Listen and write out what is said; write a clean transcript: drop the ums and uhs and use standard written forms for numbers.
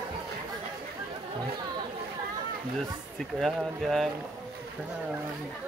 Just stick around, guys. Stick around.